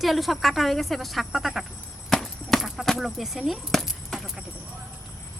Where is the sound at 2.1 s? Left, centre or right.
Centre.